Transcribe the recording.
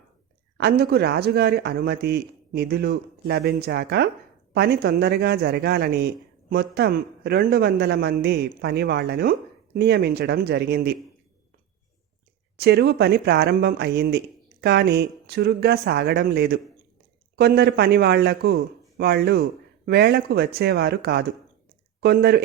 అందుకు రాజుగారి అనుమతి, నిధులు లభించాక పని తొందరగా జరగాలని మొత్తం 200 మంది పనివాళ్లను నియమించడం జరిగింది. చెరువు పని ప్రారంభం అయ్యింది. కానీ చురుగ్గా సాగడం లేదు. కొందరు పని వాళ్లకు వాళ్ళు వేళకు వచ్చేవారు కాదు. కొందరు.